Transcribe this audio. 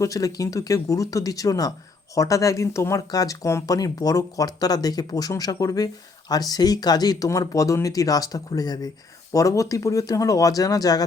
করছিলে কিন্তু কেউ গুরুত্ব দিচ্ছিল না, হঠাৎ একদিন তোমার কাজ কোম্পানির বড় কর্তারা দেখে প্রশংসা করবে, আর সেই কাজেই তোমার পদোন্নতির রাস্তা খুলে যাবে। পরবর্তী পরিবর্তন হলো অজানা জায়গা।